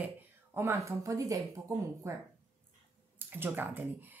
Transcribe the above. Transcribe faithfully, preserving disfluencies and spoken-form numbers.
O manca un po' di tempo, comunque giocateli.